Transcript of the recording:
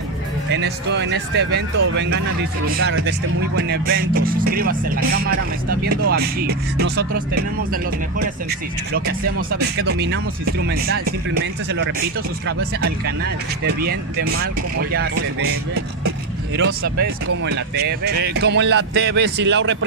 En este evento vengan a disfrutar de este muy buen evento. Suscríbase, la cámara me está viendo aquí. Nosotros tenemos de los mejores MCs. Lo que hacemos, sabes que dominamos instrumental. Simplemente se lo repito, suscríbase al canal. De bien, de mal, como ya se debe. Pero sabes como en la TV. Como en la TV, Silao.